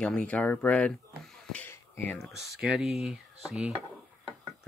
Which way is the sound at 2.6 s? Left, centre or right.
Centre.